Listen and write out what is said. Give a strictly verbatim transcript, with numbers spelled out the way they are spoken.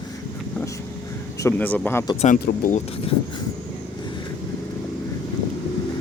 Щоб не забагато центру було так.